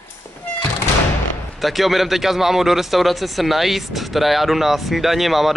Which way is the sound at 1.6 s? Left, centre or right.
Centre.